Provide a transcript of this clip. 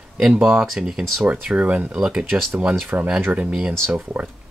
Inbox, and you can sort through and look at just the ones from Android and Me and so forth.